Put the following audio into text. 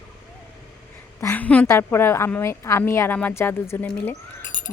তারপরে আমি আর আমার যা দুজনে মিলে।